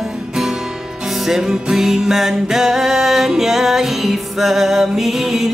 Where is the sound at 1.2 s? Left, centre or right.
Centre.